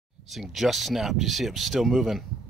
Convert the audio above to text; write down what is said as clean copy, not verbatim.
This thing just snapped. You see it still moving.